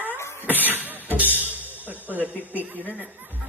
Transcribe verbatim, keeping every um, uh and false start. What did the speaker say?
เปิดเปิดปิดปิดอยู่นั่นน่ะ